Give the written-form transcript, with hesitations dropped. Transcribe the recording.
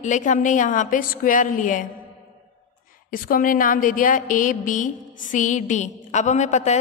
Like हमने यहाँ पे स्क्वायर लिया है, इसको हमने नाम दे दिया ABCD। अब हमें पता है।